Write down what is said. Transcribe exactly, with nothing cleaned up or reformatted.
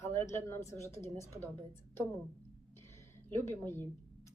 Але для нам це вже тоді не сподобається. Тому, любі мої,